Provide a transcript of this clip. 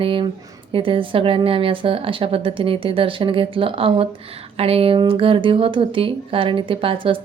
आणि इथे सगळ्यांनी आम्ही असं अशा पद्धतीने इथे दर्शन घेतलं आहोत आणि गर्दी होत होती, कारण इथे 5 वाजता.